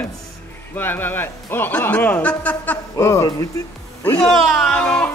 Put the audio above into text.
Vai, vai, vai. Ó, ó. Mano. Oh, foi muito... Ah, não.